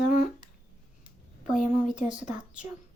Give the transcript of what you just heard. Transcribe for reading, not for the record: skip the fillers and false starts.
Ama boyama videosu da atacağım.